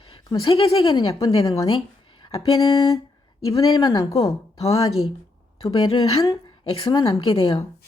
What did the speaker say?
그러면 3개 3개는 약분되는 거네. 앞에는 2분의 1만 남고 더하기 2배를 한 x만 남게 돼요.